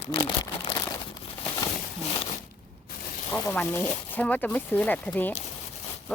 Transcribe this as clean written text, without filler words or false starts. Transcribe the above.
นี่ ก็ประมาณนี้ ฉันว่าจะไม่ซื้อแหละทีนี้